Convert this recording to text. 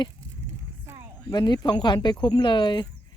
ใช่ วันนี้ของขวัญไปคุ้มเลย